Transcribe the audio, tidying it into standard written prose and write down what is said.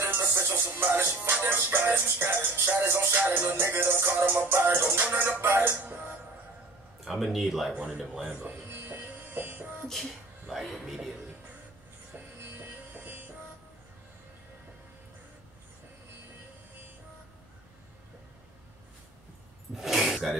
I'm gonna need like one of them Lambos. Like immediately. Got